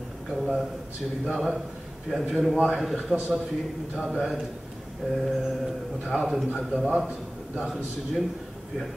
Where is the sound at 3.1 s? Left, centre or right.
Centre.